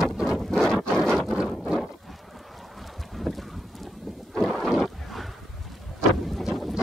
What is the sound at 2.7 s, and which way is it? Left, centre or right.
Boat, centre.